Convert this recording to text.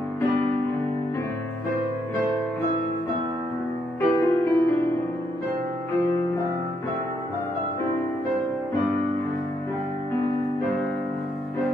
(no speech)